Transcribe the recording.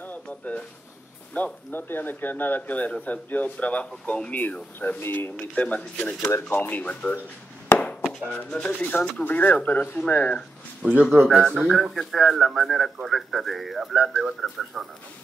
No tiene nada que ver, o sea, yo trabajo conmigo, o sea, mi tema sí tiene que ver conmigo, entonces, no sé si son tu video, pero sí me... Pues yo creo que sí. No creo que sea la manera correcta de hablar de otra persona, ¿no?